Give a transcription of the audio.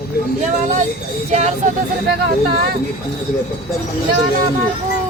ये वाला 410 रुपये का होता है। ये वाला हमारे को।